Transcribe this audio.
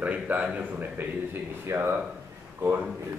30 años una experiencia iniciada con el